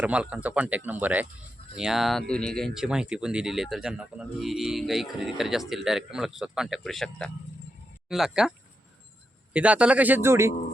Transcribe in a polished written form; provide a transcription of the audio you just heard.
तर मालकांचा contact number आहे आणि या दोन्ही गायींची माहिती पण दिलेली आहे. तर ज्यांना कोणाला ही गाई खरेदी करायची असतील, डायरेक्ट मालकासोबत कॉन्टॅक्ट करू शकता. 3 लाख का? हे दाताला कशी आहेत जोडी?